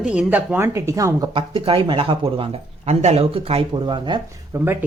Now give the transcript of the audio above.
இந்த குவான்டிட்டிக்கு அவங்க 10 காய் மிளகா போடுவாங்க, அந்த அளவுக்கு காய் போடுவாங்க. ரொம்ப.